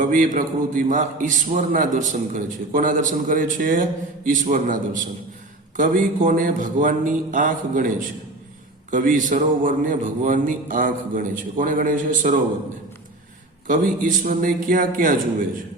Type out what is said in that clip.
કવિ પ્રકૃતિમાં ઈશ્વરના દર્શન કરે છે. કોના દર્શન કરે છે? ઈશ્વરના દર્શન. કવિ કોને ભગવાનની આંખ ગણે છે? કવિ સરોવરને ભગવાનની આંખ ગણે છે. કોને ગણે છે? સરોવરને. કવિ ઈશ્વરને ક્યાં ક્યાં જુએ છે?